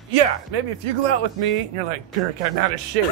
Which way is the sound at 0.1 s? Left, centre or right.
Right.